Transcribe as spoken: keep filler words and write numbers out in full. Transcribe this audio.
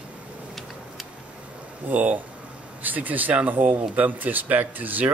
We'll stick this down the hole, we'll bump this back to zero.